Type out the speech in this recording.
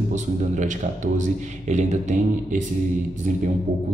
Possuindo Android 14, ele ainda tem esse desempenho um pouco